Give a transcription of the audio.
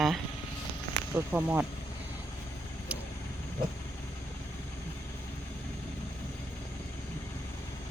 รถพ่อมอด